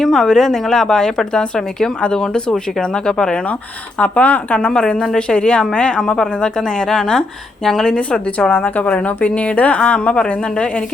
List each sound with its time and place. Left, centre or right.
0.0 s a woman's voice: centre
2.0 s a woman's voice: left
3.9 s speech: left
4.7 s a woman's voice: left
7.9 s a woman's voice: left
8.4 s speech: left